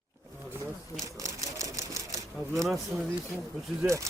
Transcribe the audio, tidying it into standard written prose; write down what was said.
Abi nasılsınız? Abla nasılsınız, iyisiniz? Bu size.